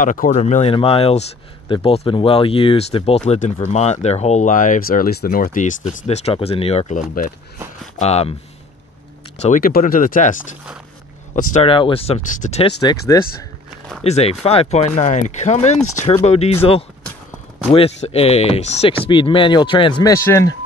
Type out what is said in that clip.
A quarter million miles. They've both been well used. They've both lived in Vermont their whole lives, or at least the Northeast. This truck was in New York a little bit. So we could put them to the test. Let's start out with some statistics. This is a 5.9 Cummins turbodiesel with a 6-speed manual transmission.